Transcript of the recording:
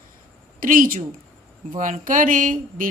ત્રીજું, વણકરે.